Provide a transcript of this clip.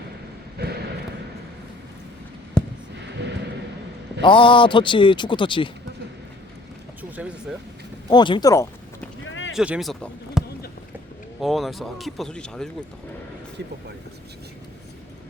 아, 터치, 축구 터치. 축구 재밌었어요? 어, 재밌더라. 진짜 재밌었다. 어, 나이스. 아, 키퍼 솔직히 잘해주고 있다. 키퍼 빨이다 솔직히.